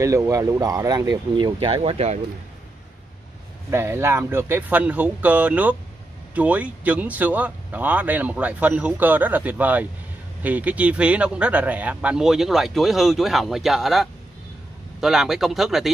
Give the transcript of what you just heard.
Cái lựu đỏ nó đang được nhiều trái quá trời luôn. Để làm được cái phân hữu cơ nước chuối trứng sữa đó, đây là một loại phân hữu cơ rất là tuyệt vời. Thì cái chi phí nó cũng rất là rẻ. Bạn mua những loại chuối hư, chuối hỏng ngoài chợ đó. Tôi làm cái công thức là tí.